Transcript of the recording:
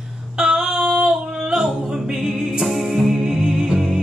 All over me.